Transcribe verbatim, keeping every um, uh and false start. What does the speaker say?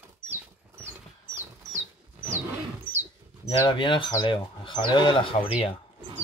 Y ahora viene el jaleo, el jaleo de la jauría.